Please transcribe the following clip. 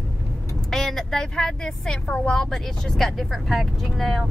And they've had this scent for a while, but it's just got different packaging now.